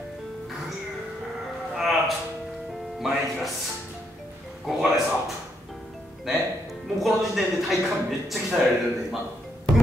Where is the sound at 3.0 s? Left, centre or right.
Centre.